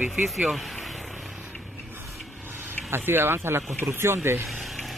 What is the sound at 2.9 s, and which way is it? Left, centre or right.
Speech, right.